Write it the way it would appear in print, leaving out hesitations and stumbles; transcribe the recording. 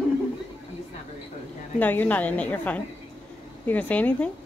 I'm just not very photogenic. No, you're not in it. You're fine. You gonna say anything?